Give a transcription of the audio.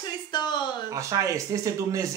Hristos! Așa este, este Dumnezeu.